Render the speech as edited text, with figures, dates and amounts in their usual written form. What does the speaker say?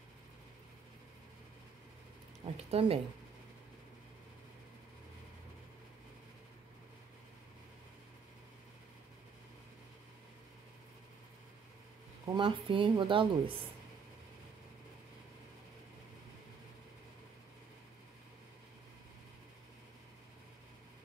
Aqui também. Com marfim, vou dar luz.